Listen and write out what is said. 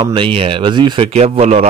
नहीं है। वजीफ़े के अव्वल और।